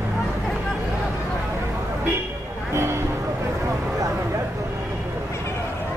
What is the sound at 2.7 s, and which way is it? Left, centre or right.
Speech, right.